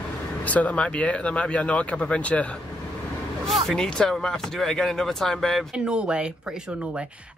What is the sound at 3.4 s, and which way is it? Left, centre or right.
Speech, centre.